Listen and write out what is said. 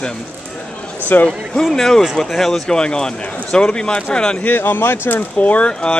Him. So who knows what the hell is going on now? So it'll be my turn. On my turn 4,